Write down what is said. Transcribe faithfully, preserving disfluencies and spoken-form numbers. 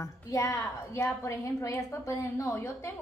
Ya, ya, por ejemplo, ellas pues pueden, no, yo tengo.